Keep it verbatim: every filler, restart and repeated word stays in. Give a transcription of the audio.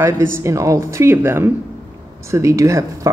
Is in all three of them, so they do have five.